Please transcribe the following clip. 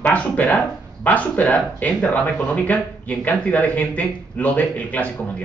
Va a superar en derrama económica y en cantidad de gente lo del Clásico Mundial.